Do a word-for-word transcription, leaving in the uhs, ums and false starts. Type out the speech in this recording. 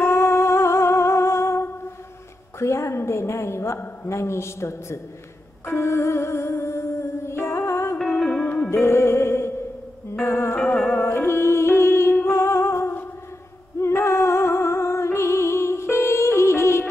わ。悔やんでないわ何一つ。悔やんでないわ何一